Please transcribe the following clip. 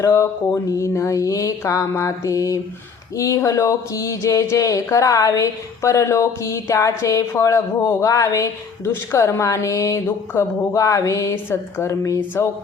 कोणी न ये कामाते. इहलोकी जे जे करावे, परलोकी त्याचे फळ भोगावे. दुष्कर्माने दुःख भोगावे, सत्कर्मे सौख्य.